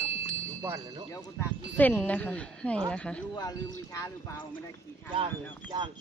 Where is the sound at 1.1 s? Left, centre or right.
Centre.